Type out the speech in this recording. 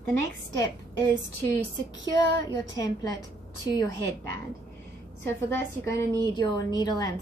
The next step is to secure your template to your headband. So for this, you're going to need your needle and